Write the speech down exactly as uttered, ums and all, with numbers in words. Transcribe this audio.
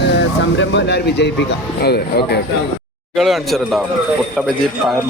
സംരംഭം എല്ലാവരും വിജയിപ്പിക്കാം. അതെ, ഓക്കെ ഓക്കെ. കാണിച്ചു തരട്ടോ. മുട്ട ബജി, പഴം.